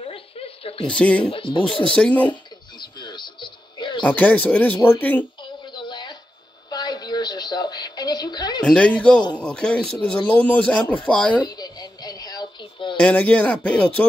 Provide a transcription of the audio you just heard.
You see, boost the signal. Okay, so it is working. Over the last 5 years or so. And if you kind of And there you go. Okay, so there's a low noise amplifier. And again, I paid a total.